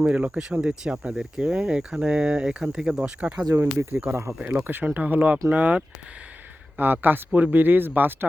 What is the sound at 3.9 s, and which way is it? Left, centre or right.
Speech, right.